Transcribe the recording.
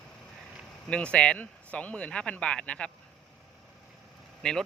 125,000 บาทนะครับ ในรถ